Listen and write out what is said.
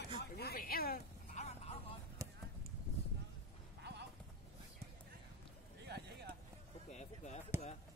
Phải vui vẻ mà. Phúc kìa, Phúc kìa, Phúc kìa.